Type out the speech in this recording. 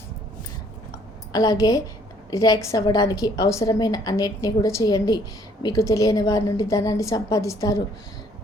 అలాగే రిలాక్స్ అవ్వడానికి అవసరమైన అన్నింటినీ కూడా చేయండి. మీకు తెలియని వారి నుండి ధనాన్ని సంపాదిస్తారు.